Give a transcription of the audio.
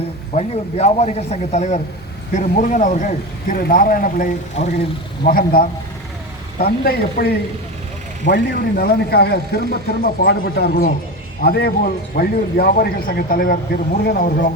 வள்ளியூர் வியாபாரிகள் சங்க தலைவர் திரு முருகன் அவர்கள் திரு நாராயணபிள்ளை அவர்களின் மகன்தான். தந்தை எப்படி வள்ளியூரின் நலனுக்காக திரும்ப திரும்ப பாடுபட்டார்களோ அதேபோல் வள்ளியூர் வியாபாரிகள் சங்க தலைவர் திரு முருகன் அவர்களும்.